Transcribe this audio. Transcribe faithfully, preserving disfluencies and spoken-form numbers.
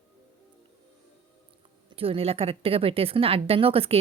చూడండి, ఇలా కరెక్ట్గా పెట్టేసుకుని అడ్డంగా ఒక స్కేల్.